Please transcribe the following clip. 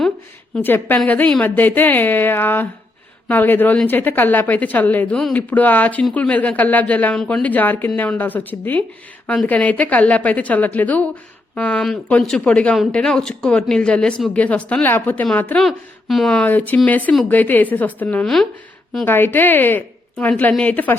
చెప్పాను కదా, ఈ మధ్య అయితే 4-5 రోజుల నుంచి అయితే కల్లాపు అయితే చల్లలేదు. ఇప్పుడు ఆ చినుకుల మీద కల్లాపు చల్లామనుకోండి జారు కిందే ఉండాల్సి వచ్చింది. అందుకని అయితే కల్లాపు అయితే చల్లట్లేదు. కొంచెం పొడిగా ఉంటేనే ఒక చుక్కు వట్టి నీళ్ళు చల్లేసి ముగ్గేసి వస్తాను, లేకపోతే మాత్రం చిమ్మేసి ముగ్గు అయితే వేసేసి వస్తున్నాను. ఇంకా అయితే వంటలన్నీ అయితే ఫస్ట్.